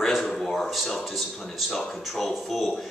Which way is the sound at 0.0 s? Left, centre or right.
Centre.